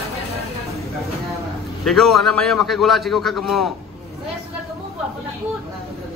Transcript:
Cikgu, anak maya makan gula cikgu ke gemuk. Saya sudah gemuk, buat apa takut?